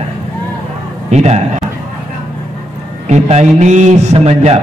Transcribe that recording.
Tidak. Kita ini semenjak